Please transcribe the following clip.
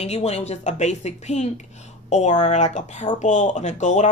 And you want it was just a basic pink or like a purple and a gold.